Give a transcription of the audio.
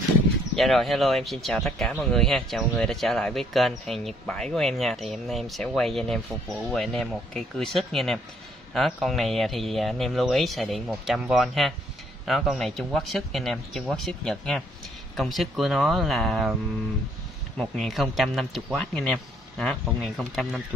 Dạ rồi, hello, em xin chào tất cả mọi người ha. Chào mọi người đã trở lại với kênh Hàng Nhật Bãi của em nha. Thì hôm nay em sẽ quay cho anh em phục vụ về anh em một cây cưa xích nha anh em. Đó, con này thì anh em lưu ý xài điện 100V ha. Đó, con này Trung Quốc sức nha anh em, Trung Quốc sức Nhật nha. Công suất của nó là 1050W nha anh em. Đó, 1050.